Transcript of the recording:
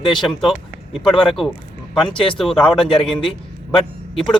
ఉద్దేశంతో ఇప్పటి వరకు పనిచేస్తూ రావడం జరిగింది. బట్ ఇప్పుడు.